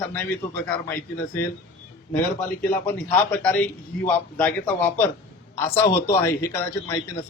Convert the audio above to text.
तो प्रकार माहिती नसेल, नगरपालिकेला पण ह्या प्रकारे ही जागेचा वापर असा होतो आहे हे कदाचित माहिती नसेल.